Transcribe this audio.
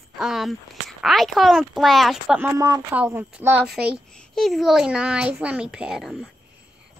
I call him Flash, but my mom calls him Fluffy. He's really nice. Let me pet him.